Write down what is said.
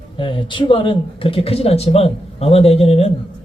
예, 출발은 그렇게 크진 않지만 아마 내년에는.